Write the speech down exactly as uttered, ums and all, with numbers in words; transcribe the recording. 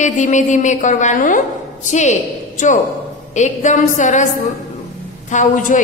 ધીમે ધીમે કરવાનું છે. જો, એકદમ સરસ થવું જોઈએ.